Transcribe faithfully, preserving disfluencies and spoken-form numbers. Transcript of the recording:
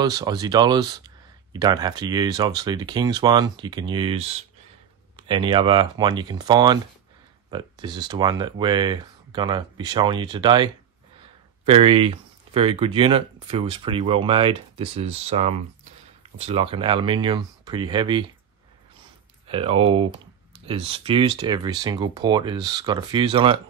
Aussie dollars. You don't have to use obviously the King's one. You can use any other one you can find, but this is the one that we're gonna be showing you today. Very, very good unit. Feels pretty well made. This is um, obviously like an aluminium, pretty heavy. It all is fused. Every single port has got a fuse on it.